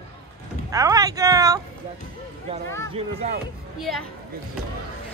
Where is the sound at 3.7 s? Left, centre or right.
Centre.